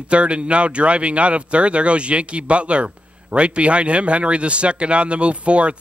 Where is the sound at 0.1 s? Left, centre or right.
Right.